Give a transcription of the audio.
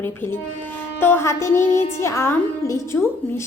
ফেলি। তো হাতে নিয়ে নিয়েছি আম, লিচু, মিষ্টি।